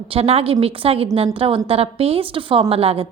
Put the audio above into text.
ಚೆನ್ನಾಗಿ ಮಿಕ್ಸ್ ಆಗಿದ ನಂತರ ಒಂಥರ ಪೇಸ್ಟ್ ಫಾರ್ಮಲ್ಲಿ ಆಗುತ್ತೆ.